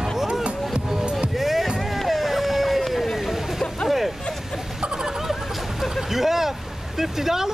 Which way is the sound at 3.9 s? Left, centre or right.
Centre.